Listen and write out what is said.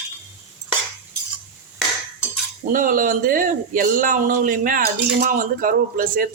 உணவில் வந்து எல்லா உணவுலையுமே அதிகமாக வந்து கருவேப்பிலை சேர்த்து.